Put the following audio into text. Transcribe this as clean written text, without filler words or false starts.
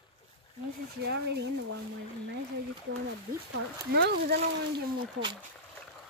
Well, since you're already in the warm water, you might as well just go in the deep part. No, because I don't want to get more cold.